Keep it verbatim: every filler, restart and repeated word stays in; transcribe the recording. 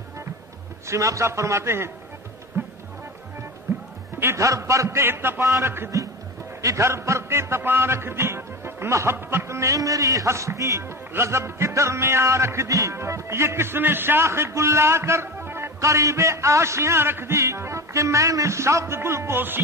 सीमाब साहब फरमाते हैं, इधर बरके तपा रख दी, इधर बरके तपा रख दी, मोहब्बत ने मेरी हस्ती गजब के दरमियां रख दी। ये किसने शाख गुल्ला कर करीबे आशियां रख दी कि मैंने शौक गुलपोशी।